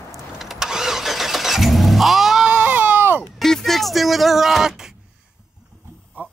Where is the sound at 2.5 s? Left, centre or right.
Centre.